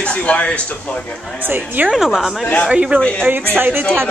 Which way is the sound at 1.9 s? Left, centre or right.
Centre.